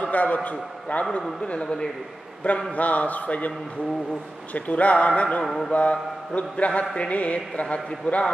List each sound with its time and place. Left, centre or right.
0.0 s a man's voice: left
1.4 s speech: left
2.7 s speech: left
4.6 s speech: left
5.4 s speech: centre
5.7 s speech: left